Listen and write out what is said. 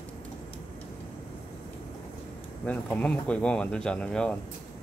맨날 밥만 먹고 이거만 만들지 않으면.